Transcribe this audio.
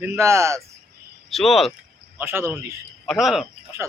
বিন্দাস। শুভ বল। অসাধারণ দৃশ্য। অসাধারণ। অসাধারণ।